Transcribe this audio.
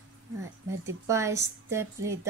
Right, my device definitely.